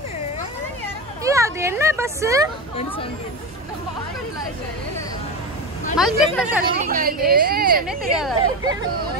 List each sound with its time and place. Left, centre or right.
1.2 s speech: centre
5.9 s speech: centre
6.8 s speech: right
8.1 s speech: centre